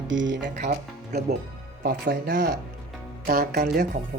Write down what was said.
นะครับ ระบบปรับไฟหน้า ตามการเลี้ยวของพวง